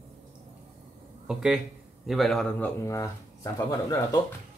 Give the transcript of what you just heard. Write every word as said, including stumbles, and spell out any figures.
Ok, như vậy là hoạt động, sản phẩm hoạt động rất là tốt.